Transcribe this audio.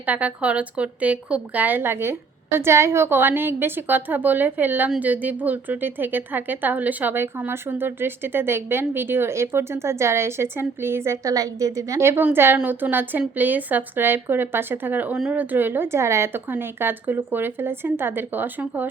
টাকা খরচ করতে খুব গায়ে লাগে। তো যাই হোক, অনেক বেশি কথা বলে ফেললাম। যদি ভুল ত্রুটি থেকে থাকে তাহলে সবাই ক্ষমা সুন্দর দৃষ্টিতে দেখবেন। ভিডিও এ পর্যন্ত যারা এসেছেন প্লিজ একটা লাইক দিয়ে দিবেন, এবং যারা নতুন আছেন প্লিজ সাবস্ক্রাইব করে পাশে থাকার অনুরোধ রইল। যারা এতক্ষণ এই কাজগুলো করে ফেলেছেন তাদেরকে অসংখ্য।